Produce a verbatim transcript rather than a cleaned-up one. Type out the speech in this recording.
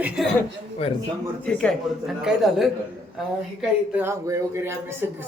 बरं, ठीक आहे. आणि काय झालं, अं, हे काय इथं आंघोळ वगैरे आम्ही सगळे.